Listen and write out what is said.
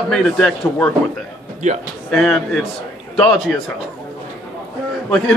Made a deck to work with it. Yeah. And it's dodgy as hell. Like, it